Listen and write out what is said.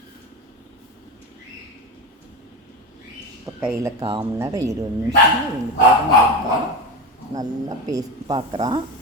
இப்போ கையில் 1/4 மணி நேரம் 20 நிமிஷமாக எங்கிட்டே தான் இருக்கான். நல்லா பார்க்குறான்.